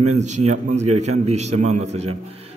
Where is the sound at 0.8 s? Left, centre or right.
Right.